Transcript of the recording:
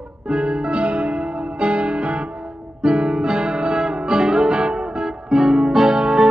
(no speech)